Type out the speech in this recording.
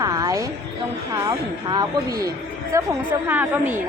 ายรองเท้าถุงเท้าก็มี เสื้อผงเสื้อผ้าก็มี